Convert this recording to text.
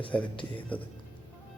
Select ചെയ്തത്.